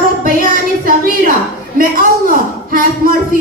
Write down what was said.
Rabbayani Saghira. May Allah have mercy.